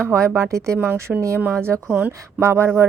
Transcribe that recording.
হয়। বাটিতে মাংস নিয়ে মা যখন বাবার ঘরে।